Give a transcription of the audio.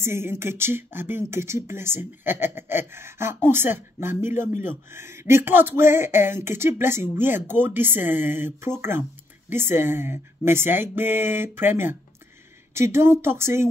Nkechi, abi Nkechi Blessing. Her own self na million million. The cloth where Nkechi Blessing wear go this program, this Mercy Aigbe premiere. She don't talk saying.